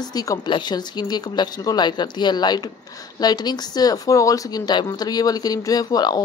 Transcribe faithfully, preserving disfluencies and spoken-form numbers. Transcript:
The complexion, skin के complexion को light करती है। Light lightening for all skin type, मतलब ये वाली क्रीम जो है फॉर।